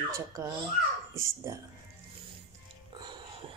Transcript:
Tsaka isda.